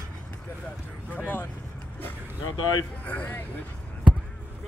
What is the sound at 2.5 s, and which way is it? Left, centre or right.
Speech, left.